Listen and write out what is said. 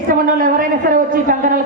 ఇష్టం ఉన్న వాళ్ళు ఎవరైనా సరే వచ్చి కంకణాలు.